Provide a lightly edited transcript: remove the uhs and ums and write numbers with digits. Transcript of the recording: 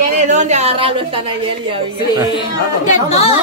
Tiene dónde agarrarlo esta Nayeli, Sí. De todo.